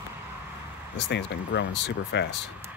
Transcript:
This thing has been growing super fast.